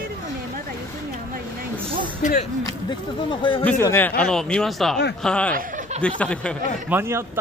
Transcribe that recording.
これ、できたての早ですよね。見ました。はい。できたて間に合った。